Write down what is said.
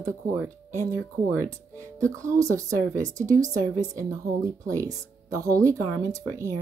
The court and their cords, the clothes of service to do service in the holy place, the holy garments for Aaron.